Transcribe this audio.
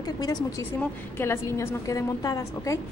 Que cuides muchísimo que las líneas no queden montadas, ¿ok?